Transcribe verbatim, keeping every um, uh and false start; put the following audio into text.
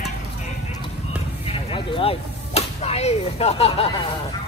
Quá chị ơi. Đây.